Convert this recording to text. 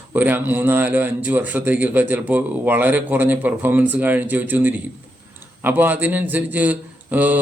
ഒരു 3, 4, 5 വർഷത്തേക്കൊക്കെ ചിലപ്പോൾ വളരെ കുറഞ്ഞ പെർഫോമൻസ് കാഴ്ച വെച്ചെന്നിരിക്കും. അപ്പോൾ അതിനനുസരിച്ച്.